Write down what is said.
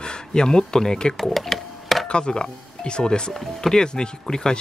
いや、もっとね、結構数がいそうです。とりあえずね、ひっくり返し